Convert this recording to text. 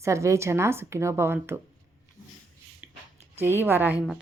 Survey జనా సుఖినో భవంతు. జై వారాహిమాత.